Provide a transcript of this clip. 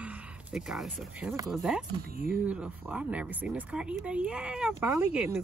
The Goddess of Pentacles. That's beautiful. I've never seen this card either. Yay, I'm finally getting new